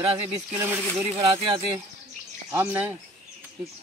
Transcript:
15 से 20 किलोमीटर की दूरी पर आते आते हमने।